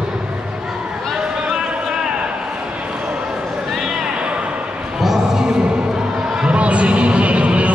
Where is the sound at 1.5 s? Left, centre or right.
Centre.